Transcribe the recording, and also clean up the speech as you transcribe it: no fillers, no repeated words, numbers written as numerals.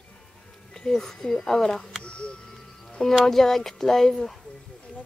J'ai foutu. Ah voilà. On est en direct live.